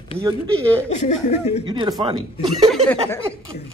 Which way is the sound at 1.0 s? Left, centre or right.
Left.